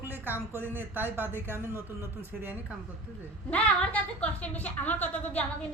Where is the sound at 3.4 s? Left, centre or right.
Left.